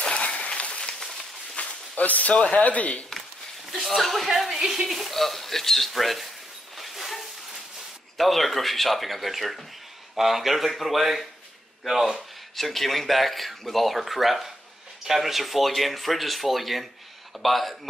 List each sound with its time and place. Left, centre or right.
0.0 s applause: left
1.6 s a sound: left
2.3 s speech: left
3.8 s speech: centre
6.8 s a sound: centre
8.2 s speech: centre